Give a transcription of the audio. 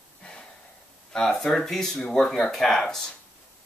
Third piece, we'll be working our calves.